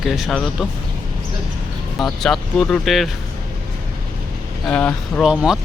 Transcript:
কে স্বাগত। চাঁদপুর রুটের রহমত।